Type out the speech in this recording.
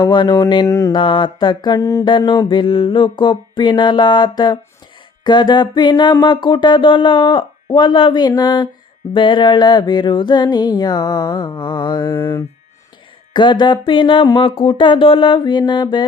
ಅವನು ನಿನ್ನಾತ ಕಂಡನು ಬಿಲ್ಲು ಕೊಪ್ಪಿನ ಲಾತ ಕದಪಿನ ಮಕುಟದೊಲ ಒಲವಿನ ಬೆರಳ ಬಿರುದನಿಯ ಕದಪಿನ ಮಕುಟದೊಲವಿನ.